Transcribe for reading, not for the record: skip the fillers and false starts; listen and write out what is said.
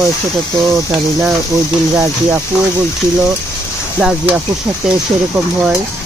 সেটা তো জানি না। ওই দিন রাজি আপুও বলছিল, রাজি আপুর সাথেও সেরকম হয়।